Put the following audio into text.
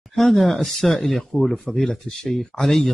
هذا السائل يقول: فضيلة الشيخ، علي.